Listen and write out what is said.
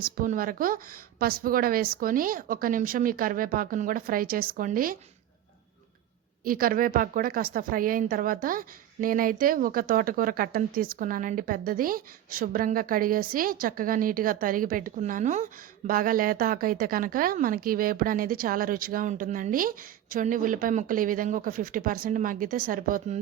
Spoon వరకు పసుపు కూడా వేసుకొని ఒక నిమిషం ఈ కరివేపాకును కూడా ఫ్రై చేసుకోండి. ఈ కరివేపాకు కూడా కాస్త ఫ్రై అయిన తర్వాత నేనైతే ఒక తోటకూర కట్టను తీసుకున్నానండి, పెద్దది. శుభ్రంగా కడిగేసి చక్కగా నీట్గా తరిగి పెట్టుకున్నాను. బాగా లేత ఆకు అయితే కనుక మనకి వేపుడు అనేది చాలా రుచిగా ఉంటుందండి. చూడండి, ఉల్లిపాయ ముక్కలు ఈ విధంగా ఒక 50% మగ్గితే సరిపోతుంది.